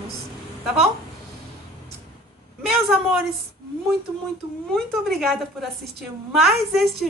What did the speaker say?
Tá bom? Meus amores, muito, muito, muito obrigada por assistir mais este